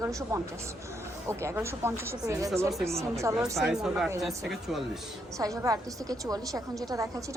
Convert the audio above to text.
1150। ওকে, 1150-এ পেয়ে যাচ্ছে। Same salwar, same salwar, same size হবে 38 থেকে 44। সাইজ হবে 38 থেকে 44। এখন যেটা দেখাচ্ছি।